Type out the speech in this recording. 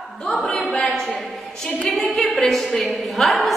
Добрий вечір! Щедрівники прийшли і гарно.